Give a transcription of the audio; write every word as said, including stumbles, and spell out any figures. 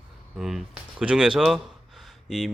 음, 그 중에서 이